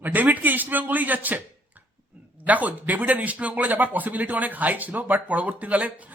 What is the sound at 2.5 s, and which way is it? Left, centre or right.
A man's voice, right.